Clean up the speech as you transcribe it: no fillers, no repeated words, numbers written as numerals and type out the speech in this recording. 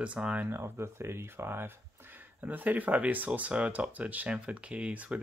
Design of the 35. And the 35S also adopted chamfered keys, where